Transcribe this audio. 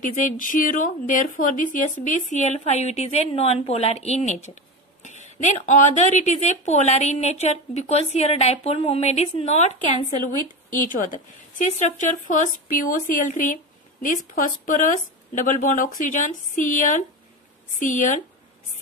It is a 0. Therefore this SbCl5, it is a non-polar in nature. Then other, it is a polar in nature because here dipole moment is not cancelled with each other. See structure first POCl3, this phosphorus double bond oxygen Cl Cl.